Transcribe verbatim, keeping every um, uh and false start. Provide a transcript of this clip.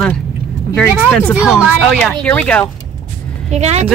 Very expensive homes. Oh yeah, here we go. You're gonna have to